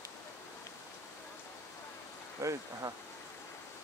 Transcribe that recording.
Aha.